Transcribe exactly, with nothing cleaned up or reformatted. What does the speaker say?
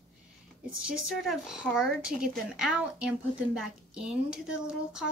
It's just sort of hard to get them out and put them back into the little